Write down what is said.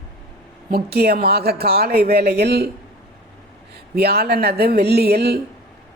முக்கியமாக காலை வேளையில் வியாழனது வெள்ளியில்.